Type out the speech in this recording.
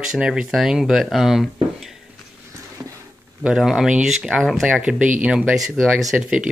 And everything, but I mean, I don't think I could beat, you know, basically, like I said, 50.